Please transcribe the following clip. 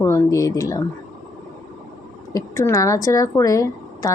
ফোড়ন দিয়ে দিলাম। একটু নাড়াচাড়া করে।